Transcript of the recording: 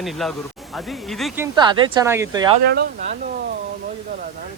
ಇಲ್ಲ ಗುರು, ಅದು ಇದಕ್ಕಿಂತ ಅದೇ ಚೆನ್ನಾಗಿತ್ತು. ಯಾವ್ದು ಹೇಳು? ನಾನು ಅವ್ನು ಹೋಗಿದ್ದಲ್ಲ ನಾನು.